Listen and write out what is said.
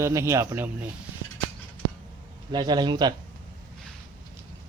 નહીં આપણે અમને. લે ચાલ, અહીં ઉતાર.